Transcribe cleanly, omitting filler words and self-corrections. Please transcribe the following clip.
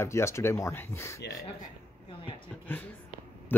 Yesterday morning. Yeah. Okay. You only got 10 cases?